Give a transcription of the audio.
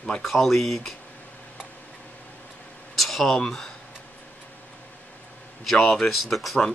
My colleague, Tom Jarvis, the Crunch.